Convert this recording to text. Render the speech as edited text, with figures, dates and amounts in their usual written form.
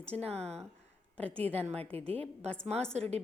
ప్రతీది అనమాట ఇది. భస్మాసురుడి.